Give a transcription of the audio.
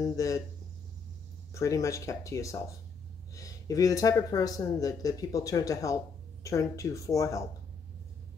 That pretty much kept to yourself, if you're the type of person that people turn to for help,